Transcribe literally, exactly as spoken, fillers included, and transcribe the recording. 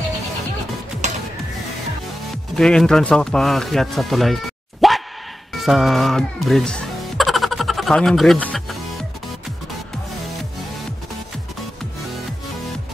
Ito yung entrance of paakyat sa tulay. What? Sa bridge. Hanging bridge.